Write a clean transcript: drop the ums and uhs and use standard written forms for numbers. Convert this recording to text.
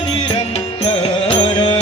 निरंतर.